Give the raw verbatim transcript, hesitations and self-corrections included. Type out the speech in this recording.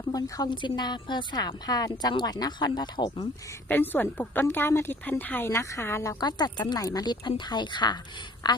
ตำบลคลองจินดาอำเภอสามพรานจังหวัดนครปฐม เป็นสวนปลูกต้นกล้าเมล็ดพันธุ์ไทยนะคะ แล้วก็จัดจำหน่ายเมล็ดพันธุ์ไทยค่ะ